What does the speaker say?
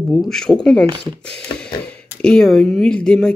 Beau. Je suis trop contente. Et une huile démaquillante.